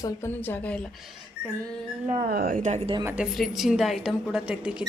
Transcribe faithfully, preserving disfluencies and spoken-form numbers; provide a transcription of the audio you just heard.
ಸ್ವಲ್ಪನೂ ಜಾಗ ಇಲ್ಲ, ಎಲ್ಲ ಇದಾಗಿದೆ. ಮತ್ತು ಫ್ರಿಜ್ಜಿಂದ ಐಟಮ್ ಕೂಡ ತೆಗ್ದಿಕ್ಕಿದ್ದೀನಿ.